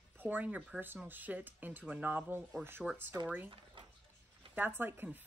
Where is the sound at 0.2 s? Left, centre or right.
Right.